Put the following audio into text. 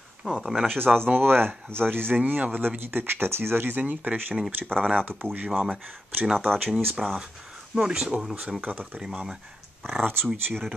No a tam je naše záznamové zařízení a vedle vidíte čtecí zařízení, které ještě není připravené, a to používáme při natáčení zpráv. No a když se ohnu semka, tak tady máme pracující redakci.